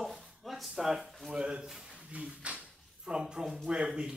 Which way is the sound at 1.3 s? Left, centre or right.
Centre.